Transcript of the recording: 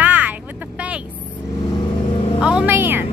Guy with the face. Oh man.